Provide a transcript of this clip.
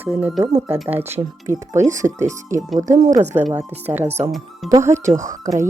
Рослини дому та дачі. Підписуйтесь і будемо розвиватися разом. В багатьох країнах.